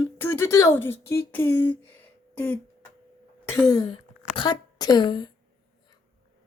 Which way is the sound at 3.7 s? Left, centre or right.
Centre.